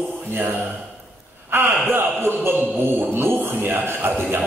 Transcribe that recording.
Adapun pembunuhnya, artinya.